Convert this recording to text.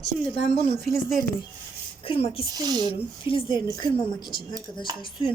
Şimdi ben bunun filizlerini kırmak istemiyorum. Filizlerini kırmamak için arkadaşlar suyun